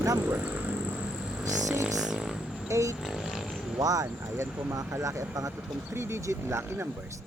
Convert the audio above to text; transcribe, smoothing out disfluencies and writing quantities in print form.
Number 6, 8, 1. Ayan po mga kalaki ang pangatlo pong 3-digit lucky numbers.